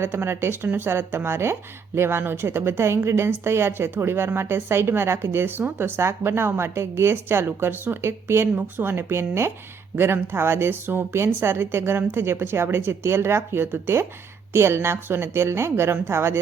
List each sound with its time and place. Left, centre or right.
0.0 s a woman's voice: right